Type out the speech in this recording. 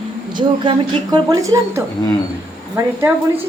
যে ওকে আমি ঠিক করে বলেছিলাম তো, আবার এটাও বলেছি।